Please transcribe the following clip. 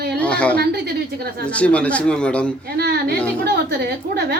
எல்லாருக்கும் நன்றி தெரிவிச்சுக்கிறேன் சார். நிச்சயமா நிச்சயமா மேடம். ஏன்னா நேற்று கூட ஒருத்தர் கூட வேலை.